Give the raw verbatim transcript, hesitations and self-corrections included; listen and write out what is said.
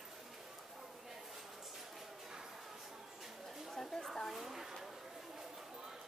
Is that the stallion?